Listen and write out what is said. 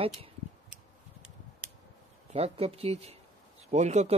Как коптить, сколько коптить.